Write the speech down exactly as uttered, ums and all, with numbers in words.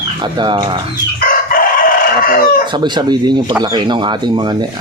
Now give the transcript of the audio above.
At uh, para po sabay-sabay din yung paglaki ng ating mga